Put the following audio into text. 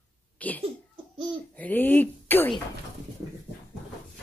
Get it. Ready, go get it.